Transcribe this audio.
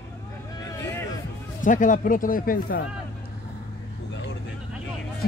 Saca la pelota de defensa.